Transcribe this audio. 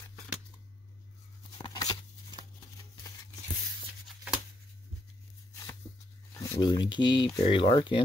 Willie McGee, Barry Larkin.